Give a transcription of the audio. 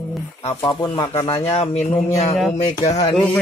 Apapun makanannya, minumnya Omega Honey.